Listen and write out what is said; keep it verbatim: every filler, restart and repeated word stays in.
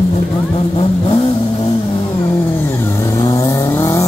(no speech)